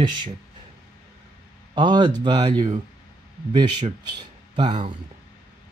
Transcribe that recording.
Bishop. Odd value bishop's pawn.